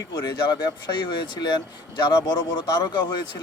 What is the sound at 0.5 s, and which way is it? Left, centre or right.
Speech, left.